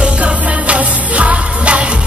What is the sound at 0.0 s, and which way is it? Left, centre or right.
Music, right.